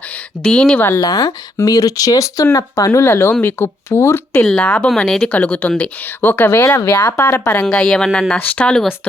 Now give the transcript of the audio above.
దీనివల్ల మీరు చేస్తున్న పనులలో మీకు పూర్తి లాభం అనేది కలుగుతుంది. ఒకవేళ వ్యాపార పరంగా ఏమన్నా నష్టాలు వస్తు.